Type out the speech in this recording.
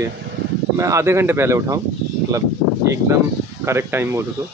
मैं आधे घंटे पहले उठा हूँ, मतलब एकदम करेक्ट टाइम बोलूँ तो।